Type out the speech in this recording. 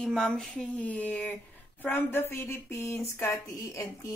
Mamshi here from the Philippines, Kati ENT.